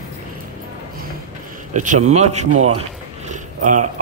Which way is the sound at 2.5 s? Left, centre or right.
Right.